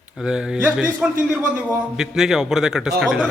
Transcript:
ಅದೇ. ಎಷ್ಟು ಇಸ್ಕೊಂಡು ತಿಂದಿರ್ಬೋದು ನೀವು? ಬಿತ್ತನೆಗೆ ಒಬ್ಬರದೇ ಕಟ್ಟಿಸ್ಕೊಂಡಿದ್ದಾರೆ.